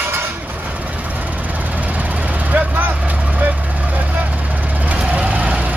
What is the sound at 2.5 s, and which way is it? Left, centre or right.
Vehicle, right.